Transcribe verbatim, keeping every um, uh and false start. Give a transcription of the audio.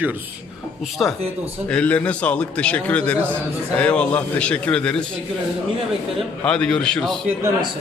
Yiyoruz. Usta, Afiyet olsun. ellerine sağlık. Teşekkür ederiz. Eyvallah, teşekkür ederiz. Teşekkür ederim. Yine beklerim. Hadi görüşürüz. Afiyetler olsun.